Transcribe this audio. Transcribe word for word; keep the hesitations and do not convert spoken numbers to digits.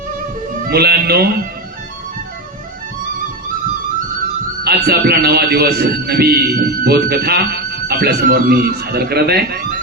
मुलांनो, आजचा आपला नवा दिवस, नवी बोधकथा आपल्या समोर मी सादर करत आहे.